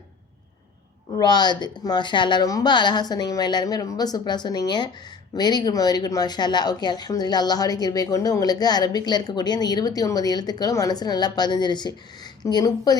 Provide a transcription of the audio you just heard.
ராத். மாஷா அல்லா, ரொம்ப அழகாக சொன்னீங்கம்மா. எல்லாருமே ரொம்ப சூப்பராக சொன்னீங்க. வெரி குட்மா, வெரி குட், மாஷா அல்லா. ஓகே, அல்ஹம்துலில்லாஹ். அல்லாஹோட கிருபை கொண்டு உங்களுக்கு அரபிக்கில் இருக்கக்கூடிய அந்த 29 எழுத்துக்களும் மனசில் நல்லா பதிஞ்சிருச்சு. இங்கே 30.